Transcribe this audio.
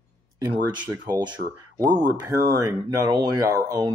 Enrich the culture. We're repairing not only our own